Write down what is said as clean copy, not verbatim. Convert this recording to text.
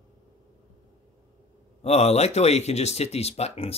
Oh, I like the way you can just hit these buttons.